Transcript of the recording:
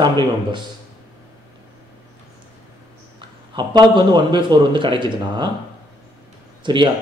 Family members. அப்பாவுக்கு வந்து 1/4 வந்து கிடைக்குதுன்னா, சரியா?